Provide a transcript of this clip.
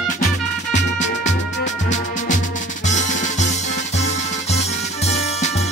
(no speech)